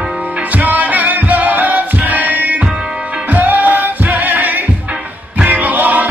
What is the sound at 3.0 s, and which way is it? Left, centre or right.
Music, right.